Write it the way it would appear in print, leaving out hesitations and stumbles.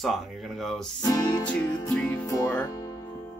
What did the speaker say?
Song. You're going to go C, 2, 3, 4.